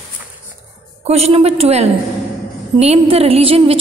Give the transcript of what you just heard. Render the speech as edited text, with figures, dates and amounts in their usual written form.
Question number 12. Name the religion which